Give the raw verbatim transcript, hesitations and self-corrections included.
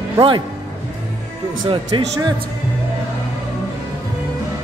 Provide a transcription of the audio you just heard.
Right, get yourself a t-shirt.